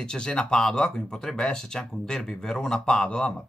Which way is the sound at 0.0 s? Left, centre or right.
Centre.